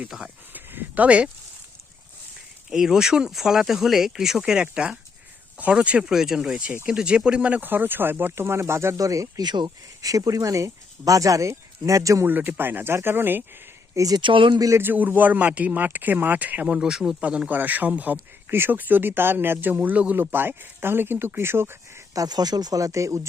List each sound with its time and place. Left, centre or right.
0.1 s speech: centre
0.5 s speech: right
2.6 s speech: centre; by 9.4 s right
9.4 s speech: right
9.6 s speech: right
12.2 s speech: right
13.9 s speech: right
14.2 s speech: right
14.8 s speech: right
22.1 s speech: right